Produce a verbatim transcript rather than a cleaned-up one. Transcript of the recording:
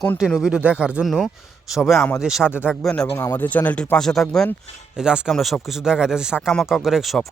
Continue video দেখার জন্য সবাই আমাদের সাথে থাকবেন এবং আমাদের চ্যানেলটির পাশে থাকবেন। এই যে আজকে আমরা সব কিছু দেখাইতেছি, সাকামাকা করে সব।